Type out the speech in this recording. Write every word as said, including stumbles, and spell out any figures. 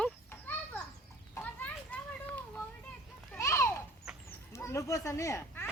నువ్వు సన్నీ.